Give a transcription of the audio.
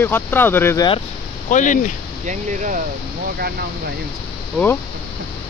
खतरा हुँदो रहेछ यार। कहिले ग्याङ लिएर म काट्न आउनु भयो हुन्छ। हो।